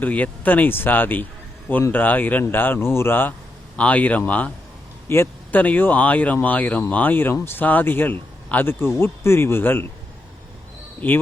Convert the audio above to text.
எத்தனை சாதி? ஒன்றா, இரண்டா, நூறா, ஆயிரமா? எத்தனையோ ஆயிரம் ஆயிரம் ஆயிரம் சாதிகள், அதுக்கு உட்பிரிவுகள்.